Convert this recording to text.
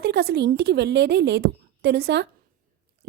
అసలు ఇంటికి వెళ్ళేదే లేదు తెలుసా?